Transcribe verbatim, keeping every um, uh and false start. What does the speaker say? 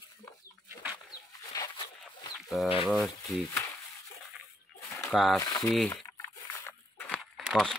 Terus dikasih kos.